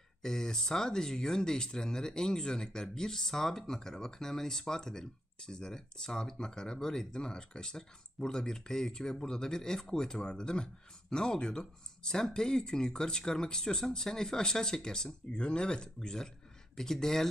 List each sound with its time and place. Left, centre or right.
0.2 s speech: centre